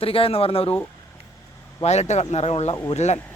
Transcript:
കത്തിരിക്ക എന്ന് പറയുന്ന ഒരു വയലറ്റ് നിറമുള്ള ഉരുളൻ.